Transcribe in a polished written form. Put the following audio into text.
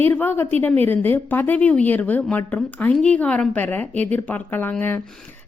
நிர்வாகத்திடமிருந்து பதவி உயர்வு மற்றும் அங்கீகாரம் பெற எதிர்பார்க்கலாங்க.